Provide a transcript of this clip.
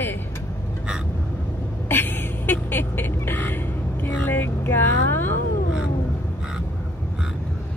Que legal!